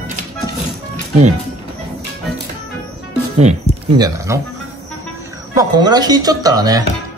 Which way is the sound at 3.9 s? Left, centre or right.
Centre.